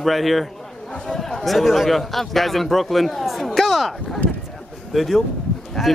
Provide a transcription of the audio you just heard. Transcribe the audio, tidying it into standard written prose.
Right here. So we go. Guys in Brooklyn. Come on! Video.